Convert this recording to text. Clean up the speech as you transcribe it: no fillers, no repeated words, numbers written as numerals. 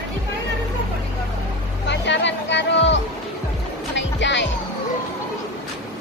Pacaran karo Mecai.